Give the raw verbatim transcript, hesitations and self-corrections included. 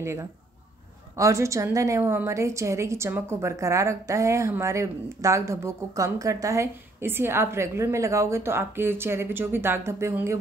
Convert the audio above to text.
मिलेगा। और जो चंदन है वो हमारे चेहरे की चमक को बरकरार रखता है, हमारे दाग धब्बों को कम करता है। इसे आप रेगुलर में लगाओगे तो आपके चेहरे पे जो भी दाग धब्बे होंगे।